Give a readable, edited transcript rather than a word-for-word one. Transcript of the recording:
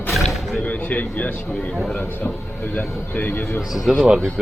Bize böyle şey ilaç gibi geliyor her akşam. Evden şeye geliyor. Sizde de var büyük.